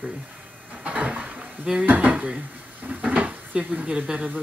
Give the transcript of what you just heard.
Very hungry. See if we can get a better look.